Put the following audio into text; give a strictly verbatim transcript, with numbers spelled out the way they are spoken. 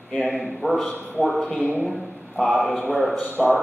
In verse fourteen uh, is where it starts.